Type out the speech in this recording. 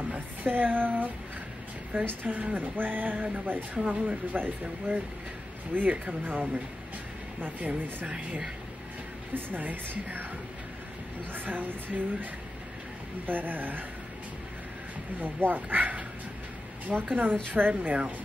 Myself, first time in a while, nobody's home, everybody's at work. It's weird coming home and my family's not here. It's nice, you know, a little solitude. But I'm gonna walking on the treadmill.